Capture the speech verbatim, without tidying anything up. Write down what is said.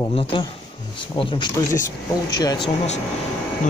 Комната. Смотрим, что здесь получается у нас.